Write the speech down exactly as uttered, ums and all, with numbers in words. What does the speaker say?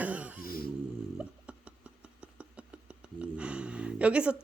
여기서.